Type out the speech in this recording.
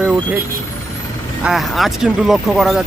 ওঠে। আজ কিন্তু লক্ষ্য করা যাচ্ছে।